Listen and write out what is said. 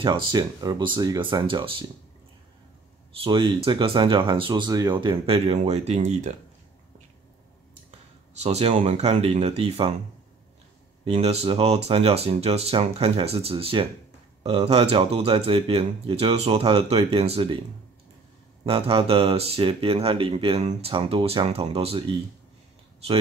条线，而不是一个三角形。所以这个三角函数是有点被人为定义的。首先我们看零的地方，零的时候三角形就像看起来是直线，它的角度在这边，也就是说它的对边是0，那它的斜边和邻边长度相同，都是1。所以。